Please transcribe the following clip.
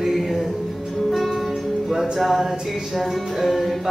ลี่ยน วาจาที่ฉันเอ่ยไป